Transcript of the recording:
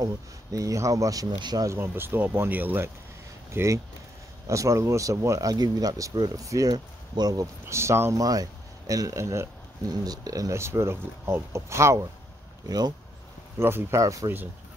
Then Yahweh Hashem Shai is going to bestow upon the elect. Okay? That's why the Lord said, what? I give you not the spirit of fear, but of a sound mind and the spirit of power. You know? Roughly paraphrasing.